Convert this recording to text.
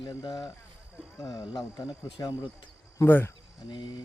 पहिल्यांदा लावताना कृषी अमृत आणि.